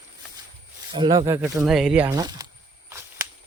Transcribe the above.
വെള്ളമൊക്കെ കിട്ടുന്ന ഏരിയ ആണ്.